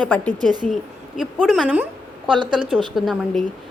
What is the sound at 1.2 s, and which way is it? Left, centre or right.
A woman's voice, centre.